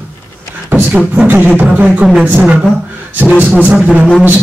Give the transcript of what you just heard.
Puisque pour que je travaille comme médecin là-bas, c'est le responsable de la MONUSCO.